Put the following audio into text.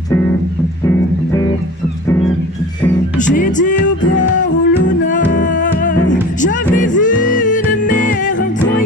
J'étais au port Olona, j'avais vu une mer incroyable.